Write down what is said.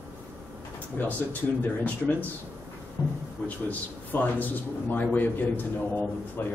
We also tuned their instruments, which was fun. This was my way of getting to know all the players.